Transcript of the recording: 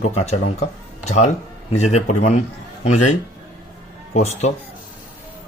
কাঁচা লঙ্কা, ঝাল নিজেদের পরিমাণ অনুযায়ী, পোস্ত।